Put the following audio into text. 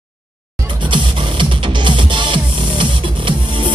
(no speech)